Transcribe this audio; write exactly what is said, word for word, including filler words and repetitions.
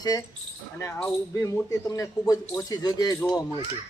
છે અને આ ઊભી મૂર્તિ તમને ખૂબ જ ઓછી જગ્યાએ જોવા મળશે.